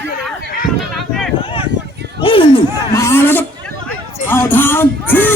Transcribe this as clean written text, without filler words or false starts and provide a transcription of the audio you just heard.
โอ้ยมาแล้วครับ เข้าทาง